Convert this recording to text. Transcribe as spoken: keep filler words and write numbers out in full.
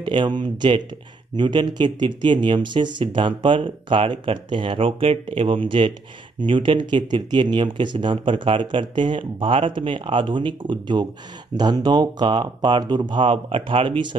एवं jet Newton के तृतीय नियम से सिद्धांत पर कार्य करते हैं। रॉकेट एवं जेट न्यूटन के तृतीय नियम के सिद्धांत पर कार्य करते हैं। भारत में आधुनिक उद्योग धंधों का प्रादुर्भाव अठारहवीं।